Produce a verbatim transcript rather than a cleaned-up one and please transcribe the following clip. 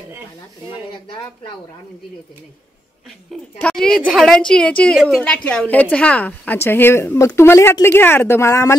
मला एकदा फ्लावर आणून दिले होते नाही. ही झाडांची याची तिला ठेवलंय. ह्याच हा, अच्छा, हे मग तुम्हाला ह्यातलं घ्या अर्ध, मला आम्हाला.